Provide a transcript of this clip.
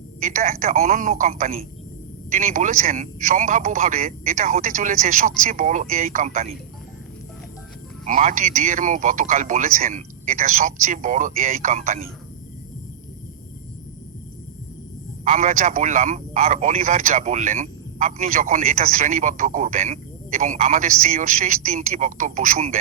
এটা একটা অনন্য কোম্পানি। তিনি বলেছেন, সম্ভাব্যভাবে এটা হতে চলেছে সবচেয়ে বড় এআই কোম্পানি। মার্টি ডিয়েরমো গতকাল বলেছেন, এটা সবচেয়ে বড় এআই কোম্পানি। আমরা যা বললাম আর অলিভার যা বললেন, আপনি যখন এটা শ্রেণীবদ্ধ করবেন এবং আমাদের সিইওর শেষ তিনটি বক্তব্য শুনবেন।